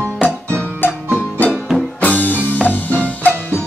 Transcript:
(no speech)